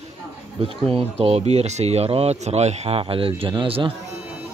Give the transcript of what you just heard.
بتكون طوابير سيارات رايحة على الجنازة.